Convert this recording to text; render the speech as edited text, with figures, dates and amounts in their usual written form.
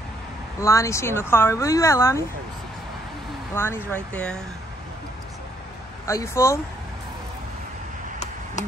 Lonnie, she in the car. Where you at, Lonnie? Lonnie's right there. Are you full? You